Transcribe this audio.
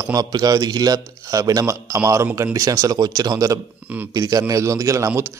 දකුණු අප්‍රිකාවේදී ගිහිල්ලත් වෙනම අමාරුම කන්ඩිෂන්ස් වල කොච්චර හොඳට පිතිකරණය දුවනද කියලා. නමුත්.